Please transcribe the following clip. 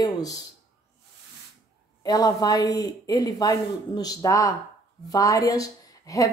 Deus, ele vai nos dar várias